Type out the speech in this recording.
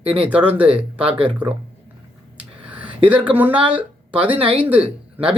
இனி தொடர்ந்து பார்க்க இருக்கிறோம். இதற்கு முன்னால் 15 நபி.